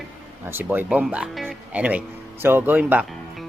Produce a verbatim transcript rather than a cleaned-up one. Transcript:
Uh, si Boy Bomba. Anyway, so going back.